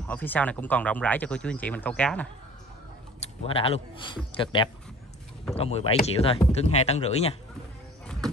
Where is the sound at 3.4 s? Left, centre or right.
Centre.